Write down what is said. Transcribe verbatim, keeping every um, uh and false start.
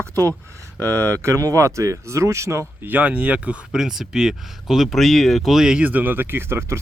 Е, Кермувати зручно. Я ніяких, в принципі, коли прої... коли я їздив на таких тракторцях,